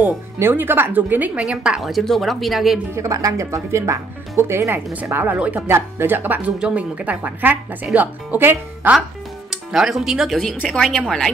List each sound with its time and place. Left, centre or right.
0.4 s a woman's voice: right
1.4 s a woman's voice: centre
1.8 s speech: centre
2.9 s speech: right
5.1 s a woman's voice: right
5.7 s a woman's voice: right
6.6 s a woman's voice: centre
9.5 s speech: centre
10.7 s a woman's voice: centre